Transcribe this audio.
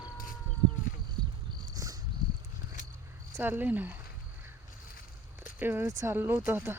चालले ना, चाललो होतो आता.